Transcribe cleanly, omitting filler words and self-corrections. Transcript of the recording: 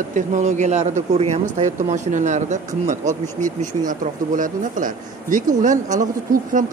Texnologiyalarida ko'rganmiz, Toyota mashinalarida qimmat, 60 ming, 70 ming atrofida bo'ladi unaqalar. Lekin ular alohida tok ham.